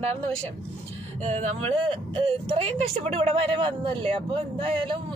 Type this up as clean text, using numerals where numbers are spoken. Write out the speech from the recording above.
പക്ഷെ നമ്മള് ഇത്രയും കഷ്ടപ്പെട്ട് ഇവിടെ വരെ വന്നല്ലേ, അപ്പോൾ എന്തായാലും.